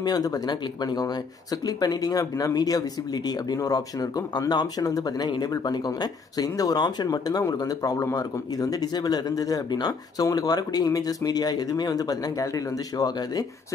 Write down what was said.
வந்து பார்த்தீங்கன்னா கிளிக் பண்ணிக்கோங்க. ஸோ கிளிக் பண்ணிட்டீங்க அப்படின்னா மீடியா விசிபிலிட்டி அப்படின்னு ஒரு ஆப்ஷன் இருக்கும். அந்த ஆப்ஷன் வந்து பார்த்தீங்கன்னா எனேபிள் பண்ணிக்கோங்க. ஸோ இந்த ஒரு ஆப்ஷன் மட்டும்தான் உங்களுக்கு வந்து ப்ராப்ளமாக இருக்கும். இது வந்து டிசேபிள் இருந்தது அப்படின்னா ஸோ உங்களுக்கு வரக்கூடிய இமேஜஸ் மீடியா எதுவுமே வந்து பார்த்தீங்கன்னா கேலரியில் வந்து ஷோ ஆகாது. ஸோ